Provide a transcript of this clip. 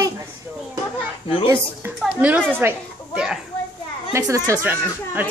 Noodles? Noodles is right there, next to the toaster oven.